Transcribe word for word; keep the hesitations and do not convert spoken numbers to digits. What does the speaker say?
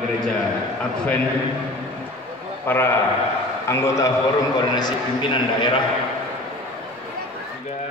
Gereja Advent, para anggota Forum Koordinasi Pimpinan Daerah, juga.